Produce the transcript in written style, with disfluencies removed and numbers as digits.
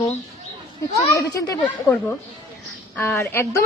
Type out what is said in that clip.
নিশ্চয়ই ভেবেচিন্তে করবো। আর একদম।